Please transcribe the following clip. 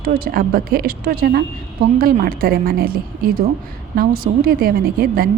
ಹಬ್ಬಕ್ಕೆ ಎಷ್ಟೋ ಜನ ಪೊಂಗಲ್ ಮಾಡ್ತಾರೆ ಮನೆಯಲ್ಲಿ. ಇದು ನಾವು ಸೂರ್ಯದೇವನಿಗೆ.